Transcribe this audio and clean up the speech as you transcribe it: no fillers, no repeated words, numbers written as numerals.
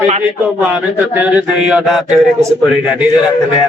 কি করবো, আমি তো কেউ দিইও না, কেউ কিছু করি না, নিজের হাতে।